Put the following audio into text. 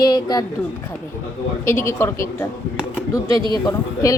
Cake আর দুধ খাবে। এদিকে করো কেকটা, দুধটা এদিকে করো। ফেল।